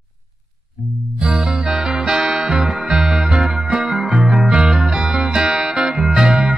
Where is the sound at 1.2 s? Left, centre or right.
Centre.